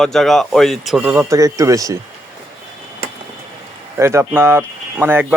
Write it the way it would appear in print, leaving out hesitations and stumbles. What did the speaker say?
জায়গা ওই ছোটোটার থেকে একটু বেশি। এটা আপনার মানে একবার।